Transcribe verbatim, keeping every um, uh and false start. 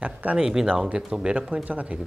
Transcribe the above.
약간의 입이 나온 게 또 매력 포인트가 되기도.